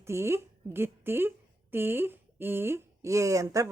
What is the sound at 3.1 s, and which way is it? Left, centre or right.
Speech, right.